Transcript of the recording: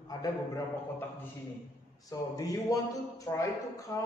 Ada beberapa kotak di sini. So, do you want to try to count?